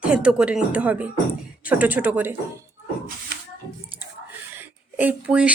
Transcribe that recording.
থেঁতো করে নিতে হবে ছোট ছোট করে। এই পুঁই।